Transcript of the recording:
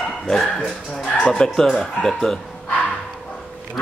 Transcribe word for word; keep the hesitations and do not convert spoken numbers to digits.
Like, but better lah, better.